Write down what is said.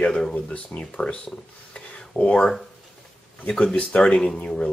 Together with this new person. Or you could be starting a new